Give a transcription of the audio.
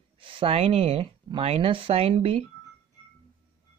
Sine A minus sine B.